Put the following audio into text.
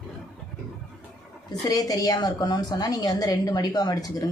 பிசுரே தெரியாமல் இருக்கணும்னு சொன்னால் நீங்கள் வந்து 2 மடிப்பாக மடிச்சுக்கிறீங்க.